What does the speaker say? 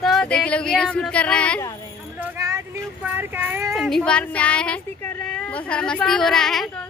तो देखिए लोग वीडियो शूट कर रहे हैं। हम लोग आज न्यू पार्क आए हैं, न्यू पार्क में आए हैं, बहुत सारा मस्ती हो रहा है।